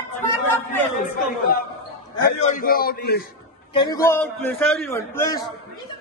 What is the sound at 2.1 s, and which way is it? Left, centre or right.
A man's voice, left.